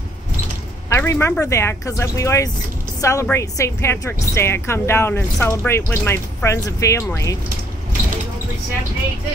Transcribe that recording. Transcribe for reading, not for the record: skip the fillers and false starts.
I remember that because we always celebrate St. Patrick's Day. I come down and celebrate with my friends and family. They gonna be 78.